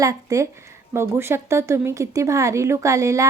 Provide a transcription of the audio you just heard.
लागते. बघू शकता तुम्ही किती भारी लुक आलेला.